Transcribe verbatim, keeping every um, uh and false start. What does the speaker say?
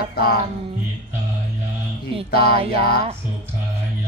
ตัง หิตายะ หิตายะ สุขายะ